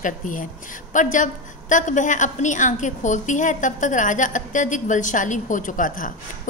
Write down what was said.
करती है, पर जब तक वह अपनी आंखें खोलती है तब तक राजा अत्यधिक बलशाली हो चुका था।